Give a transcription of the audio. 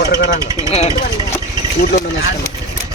வீட்டில் ஒன்று.